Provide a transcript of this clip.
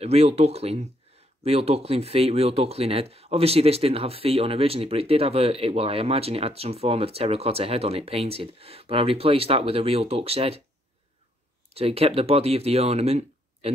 A real duckling feet, real duckling head. Obviously this didn't have feet on originally, but it did have well, I imagine it had some form of terracotta head on it painted. But I replaced that with a real duck's head. So it kept the body of the ornament.